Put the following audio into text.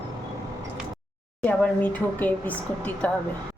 আবার মিঠুকে বিস্কুট দিতে হবে।